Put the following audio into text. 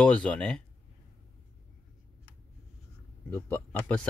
Două zone. După apăsare.